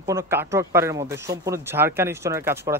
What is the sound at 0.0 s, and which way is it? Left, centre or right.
Speech, centre.